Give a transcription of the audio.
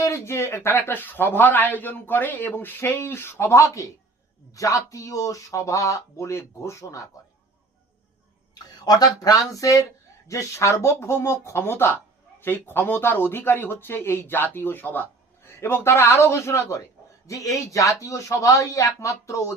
যে তারা একটা সভার আয়োজন করে এবং সেই সভাকে জাতীয় সভা বলে ঘোষণা করে। অর্থাৎ ফ্রান্সের যে সার্বভৌম ক্ষমতা, সেই ক্ষমতার অধিকারী হচ্ছে এই জাতীয় সভা। এবং তারা আরো ঘোষণা করে যে এই জাতীয় সভাই একমাত্র।